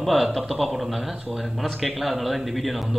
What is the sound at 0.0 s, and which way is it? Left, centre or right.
A man's voice, centre.